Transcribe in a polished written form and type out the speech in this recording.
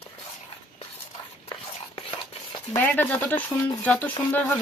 ব্যাটারটা যত সুন্দর হবে।